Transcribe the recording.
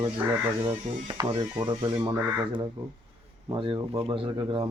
జిల్లా ప్రజలకు మరియు కోటపల్లి మండల ప్రజలకు మరియు బొబ్బర్చిలక గ్రామ.